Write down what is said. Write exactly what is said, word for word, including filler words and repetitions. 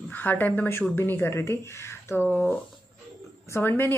हर time तो मैं shoot भी नहीं कर रही थी, तो समझ में नहीं।